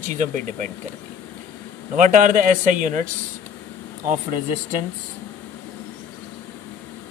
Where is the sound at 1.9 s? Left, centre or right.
Right.